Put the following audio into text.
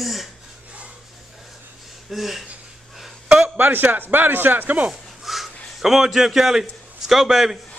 Up, body shots, body shots. Come on. Come on, Jim Kelly. Let's go, baby.